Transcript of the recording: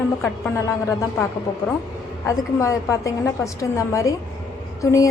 நம்ம கட் பண்ணலாங்கிறத தான் பார்க்க போகிறோம். அதுக்கு பார்த்தீங்கன்னா ஃபஸ்ட்டு இந்த மாதிரி துணியை.